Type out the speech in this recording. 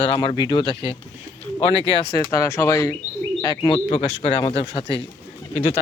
যারা আমার ভিডিও দেখে, অনেকে আছে তারা সবাই একমত প্রকাশ করে আমাদের সাথেই, কিন্তু।